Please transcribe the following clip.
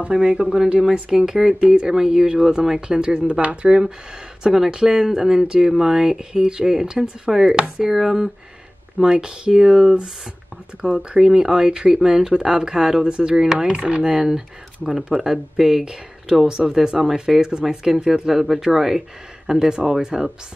My makeup, I'm going to do my skincare. These are my usuals and my cleansers in the bathroom. So I'm going to cleanse and then do my HA Intensifier Serum, my Kiehl's, what's it called, creamy eye treatment with avocado. This is really nice. And then I'm going to put a big dose of this on my face because my skin feels a little bit dry and this always helps.